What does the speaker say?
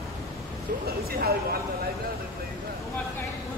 Xuống thử xe hơi của anh là lấy đó được liền đó.